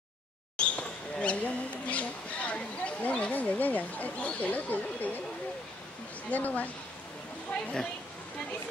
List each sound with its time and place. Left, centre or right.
0.6 s a sound: left
6.3 s a woman's voice: left
7.6 s speech: centre